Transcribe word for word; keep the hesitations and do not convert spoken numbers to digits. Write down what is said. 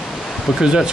Because that's